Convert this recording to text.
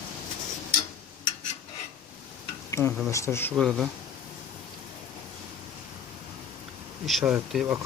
Arkadaşlar, şu kadar da işaretleyip.